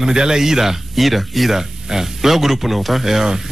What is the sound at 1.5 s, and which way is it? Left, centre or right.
Speech, centre.